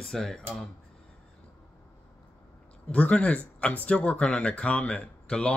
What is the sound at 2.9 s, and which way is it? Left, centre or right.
Speech, left.